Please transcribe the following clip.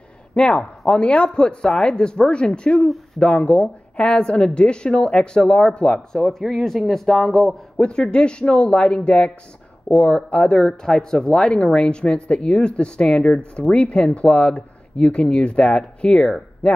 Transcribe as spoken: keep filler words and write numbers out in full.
Now, on the output side, this version two dongle has an additional X L R plug. So if you're using this dongle with traditional lighting decks or other types of lighting arrangements that use the standard three pin plug, you can use that here. Now,